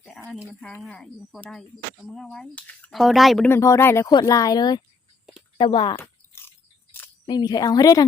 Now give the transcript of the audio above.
แต่อันนี้มันหาง่ายอยู่ พอได้อยู่ ก็เมือไว พอได้ บ่ได้แม่นพอได้แล้ว โคตรหลายเลย แต่ว่าไม่มีใครเอาให้ได้ทาง